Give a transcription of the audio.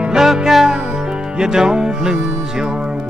Look out, you don't lose your